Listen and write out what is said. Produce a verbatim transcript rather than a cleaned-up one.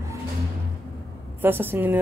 Ça, ça c'est le numéro.